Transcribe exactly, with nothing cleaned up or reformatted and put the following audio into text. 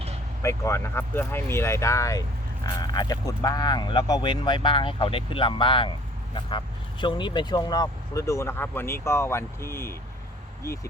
ไปก่อนนะครับ เพื่อให้มีรายได้อาอาจจะขุดบ้าง แล้วก็เว้นไว้บ้างให้เขาได้ขึ้นลำบ้างนะครับ ช่วงนี้เป็นช่วงนอกฤดูนะครับ วันนี้ก็วันที่ ยี่สิบ